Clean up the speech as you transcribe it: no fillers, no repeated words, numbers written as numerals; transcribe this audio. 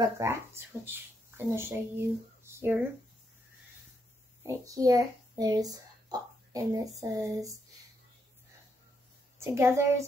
Rugrats, which I'm going to show you here. Right here, there's, and it says, together is